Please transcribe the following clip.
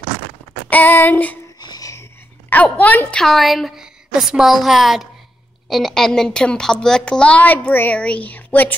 And at one time, this mall had an Edmonton Public Library, which